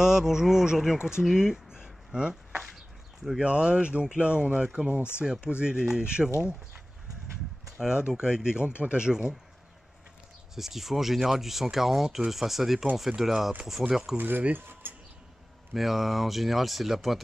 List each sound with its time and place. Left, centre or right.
0.0 s speech: centre
1.2 s a sound: centre
3.4 s speech: right
7.7 s speech: right
10.5 s speech: centre
14.1 s speech: right
14.7 s a sound: right
15.7 s speech: centre